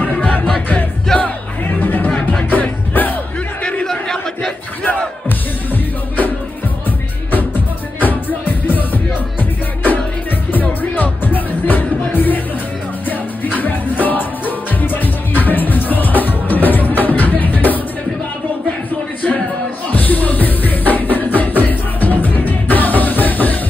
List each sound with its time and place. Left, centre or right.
0.0 s music: left
1.1 s music: centre
1.8 s music: left
3.8 s battle cry: centre
7.2 s music: left
13.4 s music: left
19.9 s music: left